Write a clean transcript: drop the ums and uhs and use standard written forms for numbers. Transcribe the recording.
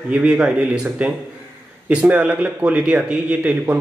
ये भी एक आइडिया ले सकते हैं। इसमें अलग अलग क्वालिटी आती है। ये टेलीफोन।